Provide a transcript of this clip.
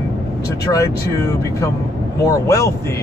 To try to become more wealthy.